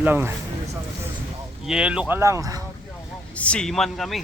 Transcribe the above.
Lang. Yelo ka lang. Seaman kami.